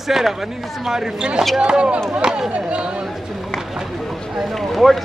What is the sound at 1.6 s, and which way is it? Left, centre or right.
Speech, right.